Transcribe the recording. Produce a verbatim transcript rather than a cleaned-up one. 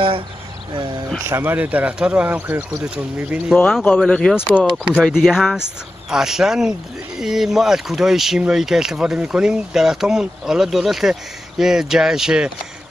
ثمر درخت‌ها رو هم که خودتون می‌بینید. واقعا قابل قیاس با کودهای دیگه هست؟ اصلا ما از کودهای شیمیایی که استفاده می‌کنیم درختامون حالا درست یه جهش.